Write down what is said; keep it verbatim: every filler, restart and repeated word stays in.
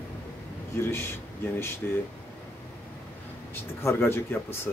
Giriş genişliği, işte kargacık yapısı.